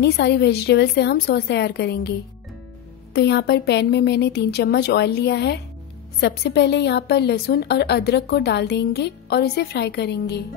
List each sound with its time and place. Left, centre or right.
0.0 s a woman's voice: left